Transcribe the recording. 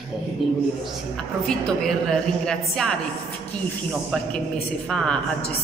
dell'università. Approfitto per ringraziare chi fino a qualche mese fa ha gestito